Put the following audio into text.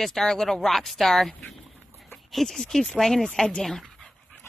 Just our little rock star. He just keeps laying his head down.